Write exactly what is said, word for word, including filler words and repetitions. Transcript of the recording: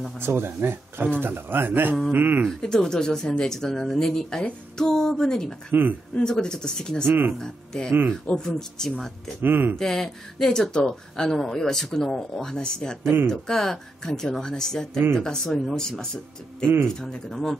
そうだよね。通ってたんだからね。うん。で、東武東上線で、ちょっとあの、練あれ東武練馬か。うん。うん、そこでちょっと素敵なサロンがあって、うん。オープンキッチンもあって、うん。で、で、ちょっと、あの、要は食のお話であったりとか、環境のお話であったりとか、そういうのをしますって言って行ってきたんだけども、